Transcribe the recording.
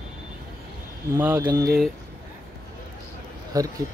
माँ गंगे हर की।